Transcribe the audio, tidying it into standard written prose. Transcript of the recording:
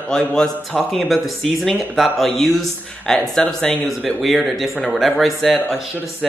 I was talking about the seasoning that I used. Instead of saying it was a bit weird or different or whatever I said, I should have said